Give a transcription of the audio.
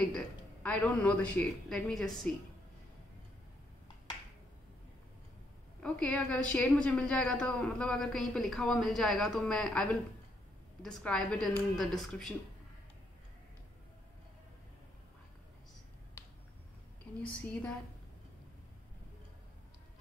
I don't know the shade, let me just see. Okay, अगर shade मुझे मिल जाएगा तो, मतलब अगर कहीं पे लिखा हुआ मिल जाएगा तो मैं I will describe it in the description. Can you see that?